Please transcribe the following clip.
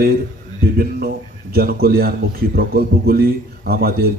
বিভিন্ন জনকল্যাণমুখী প্রকল্পগুলি আমাদের।